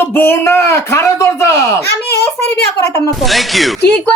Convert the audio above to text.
বউ না খারে দরজা। আমি এই সারি বিয়া করাইতাম না তো। কি?